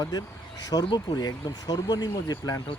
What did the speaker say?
আমাদের সর্বোপরি একদম সর্বনিম্ন যে প্ল্যানটা।